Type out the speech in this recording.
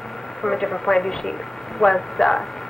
From a different point of view, she was.